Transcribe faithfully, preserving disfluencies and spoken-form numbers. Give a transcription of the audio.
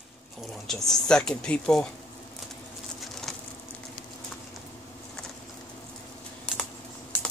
Hold on just a second, people.